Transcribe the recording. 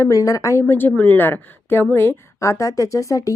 मिळणार आहे म्हणजे मिळणार. त्यामुळे आता त्याच्यासाठी.